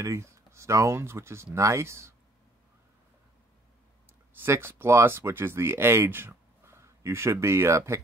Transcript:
Stones, which is nice. 6 plus, which is the age you should be picking.